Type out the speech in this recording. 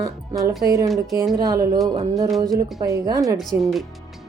42 కేంద్రాలలో 100 రోజులకు పైగా నడిచింది.